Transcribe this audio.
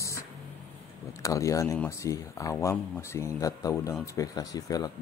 Buat kalian yang masih awam, masih nggak tahu dengan spesifikasi velg.